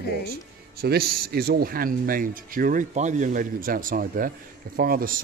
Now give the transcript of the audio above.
Was. So this is all handmade jewellery by the young lady that was outside there. Her father.